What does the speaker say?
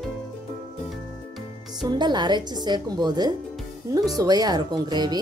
சுண்டல் அரைச்சி சேர்க்கும்போது இன்னும் சுவையாக இருக்கும் கிரேவி.